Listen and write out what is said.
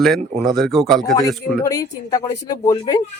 ওনাদেরকেও কালকে থেকে স্কুলে ধরেই চিন্তা করেছিল বলবেন।